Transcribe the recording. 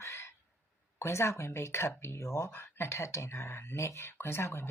ကွင်းစကွင်းပိတ်ခတ်ပြီးတော့နှစ်ထပ်တင်ထားတာနဲ့ကွင်းစကွင်း